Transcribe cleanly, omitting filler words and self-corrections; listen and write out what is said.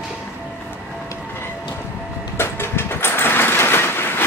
(no speech)